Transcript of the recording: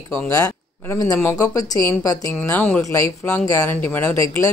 Madam, இந்த முகப்பு chain பார்த்தீங்கன்னா உங்களுக்கு life long guarantee madam. Regular.